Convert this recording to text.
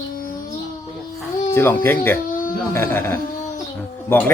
สิร้องเพลงเด้ บอก